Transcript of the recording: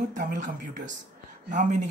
Tamil computers. நாம் இன்னைக்கு